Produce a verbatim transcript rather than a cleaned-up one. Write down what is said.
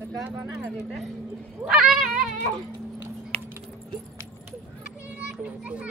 का बना है बेटा?